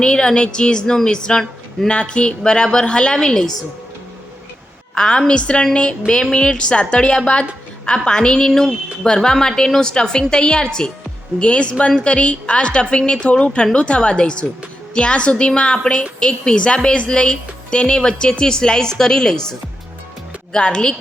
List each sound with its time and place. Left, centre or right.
0.0 s a woman's voice: centre
4.9 s a woman's voice: centre